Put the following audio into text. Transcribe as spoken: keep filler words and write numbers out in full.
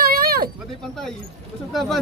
Oy, oy, oy. Pantay, pantay. Busog na,